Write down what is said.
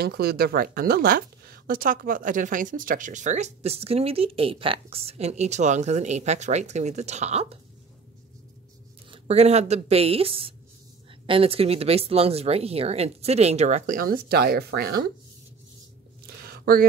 Include the right and the left. Let's talk about identifying some structures first. This is going to be the apex, and each lung has an apex, right? It's going to be the top. We're going to have the base, and it's going to be the base of the lungs is right here, and it's sitting directly on this diaphragm. We're going